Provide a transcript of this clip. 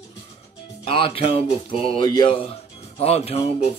I'll tumble for ya. I'll tumble.